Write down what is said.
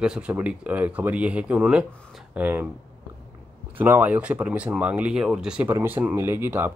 सबसे बड़ी खबर ये है कि उन्होंने चुनाव आयोग से परमिशन मांग ली है और जैसे परमिशन मिलेगी तो आप।